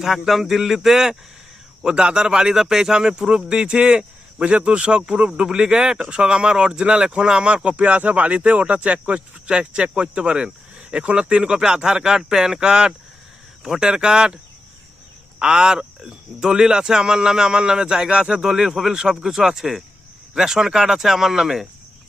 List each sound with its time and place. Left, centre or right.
0.0 s speech: centre
1.8 s speech: right
15.4 s speech: centre
18.5 s speech: centre